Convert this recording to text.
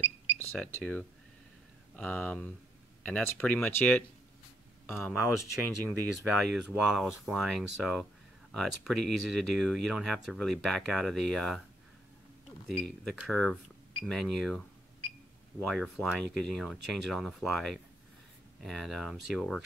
Set to. And that's pretty much it. I was changing these values while I was flying, so it's pretty easy to do. You don't have to really back out of the curve menu while you're flying. You could, change it on the fly and see what works.